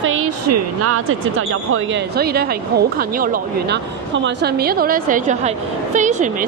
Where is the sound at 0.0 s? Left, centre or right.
Right.